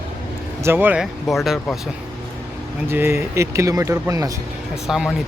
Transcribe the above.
जवळ आहे बॉर्डरपासून, म्हणजे 1 किलोमीटर पण नसेल. हे सामान.